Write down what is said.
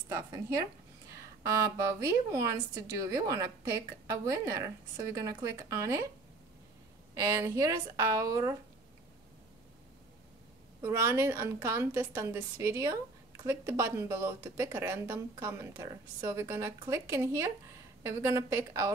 Stuff in here. But we want to pick a winner. So we're gonna click on it, and here is our running on contest on this video. Click the button below to pick a random commenter. So we're gonna click in here and we're gonna pick our